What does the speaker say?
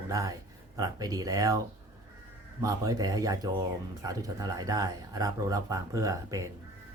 ได้ตรัสไปดีแล้ว มาเผยแผ่ให้ญาติโยมสาธุชนทั้งหลายได้รับรู้รับฟังเพื่อเป็น